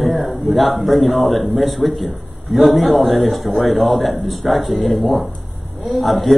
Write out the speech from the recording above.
Without bringing all that mess with you. You don't need all that extra weight, all that distraction anymore. I've given.